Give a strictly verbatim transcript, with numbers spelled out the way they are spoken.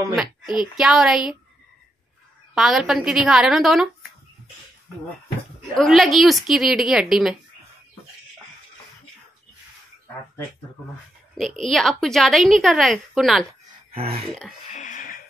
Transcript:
मैं, ये क्या हो रहा है? ये पागलपंती दिखा रहे हो ना दोनों। लगी उसकी रीढ़ की हड्डी में। ये अब कुछ ज्यादा ही नहीं कर रहा है कुणाल। हाँ।